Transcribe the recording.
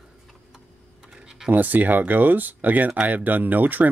And let's see how it goes. Again, I have done no trim.